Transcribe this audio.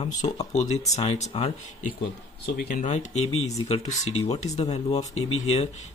So opposite sides are equal. So we can write AB is equal to CD. What is the value of AB here?